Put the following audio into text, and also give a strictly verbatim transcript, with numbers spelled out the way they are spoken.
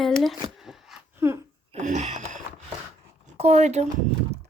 Koydum.